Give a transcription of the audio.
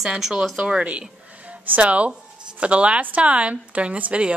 Central Authority. So, for the last time during this video,